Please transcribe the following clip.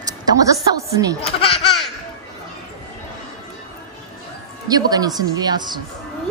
等我这瘦死你！又不给你吃，你又要吃。